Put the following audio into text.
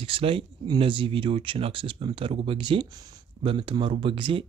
ላይ እነዚህ ቪዲዮዎችን access በምታደርጉበት ጊዜ፣ በምትማሩበት ጊዜ።